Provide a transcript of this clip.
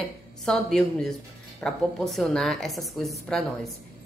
Só Deus mesmo para proporcionar essas coisas para nós.